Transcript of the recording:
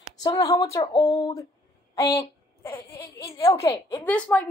Some of the helmets are old, and okay, this might be.